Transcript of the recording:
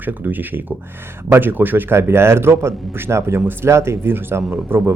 Спочатку дають ячейку. Бачу якогось чувачка біля аірдропа, починаю по ньому стріляти, він щось там пробує.